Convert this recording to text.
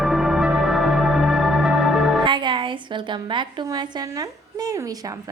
Hi guys, welcome back to my channel. నేను మీ శ్యామ్.